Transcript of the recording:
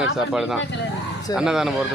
சாப்பாடு தான். அன்னதானம் போகிறது.